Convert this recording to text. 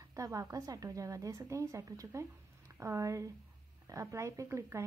तब आपका सेट हो जाएगा। देख सकते हैं सेट हो चुका है। और अप्लाई पे क्लिक करें।